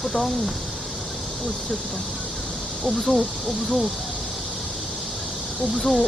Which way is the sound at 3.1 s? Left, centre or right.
Right.